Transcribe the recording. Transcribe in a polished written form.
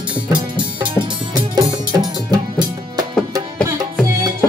मन से।